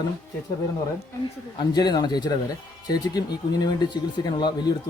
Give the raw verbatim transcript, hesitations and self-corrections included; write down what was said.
ചേച്ചിയുടെ പേരെന്ന് പറയാം, അഞ്ജലി എന്നാണ് ചേച്ചിയുടെ പേര്. ചേച്ചിക്കും ഈ കുഞ്ഞിന് വേണ്ടി ചികിത്സിക്കാനുള്ള വലിയൊരു.